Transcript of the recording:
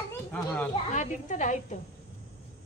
हाँ, हाँ। हाँ, दिखता रहा तो।